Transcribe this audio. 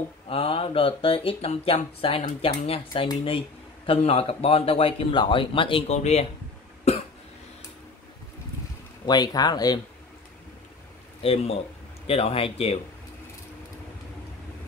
Ở RTX 500, size 500 nha, size mini, thân nồi carbon, tay quay kim loại, made in Korea. Quay khá là êm, êm mượt, chế độ hai chiều.